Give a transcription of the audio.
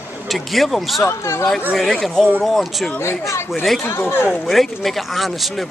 To give them something, right, where they can hold on to, where they can go forward, where they can make an honest living.